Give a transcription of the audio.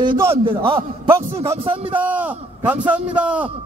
안 되나. 아, 박수 감사합니다. 감사합니다.